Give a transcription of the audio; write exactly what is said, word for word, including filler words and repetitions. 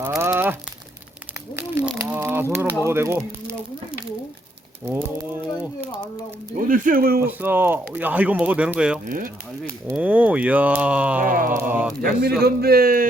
아, 아, 손으로 먹어도 되고. 오. 이거 드십시오, 이거, 이거. 왔어. 야, 이거 먹어도 되는 거예요? 예. 오, 이야. 양미리 건배.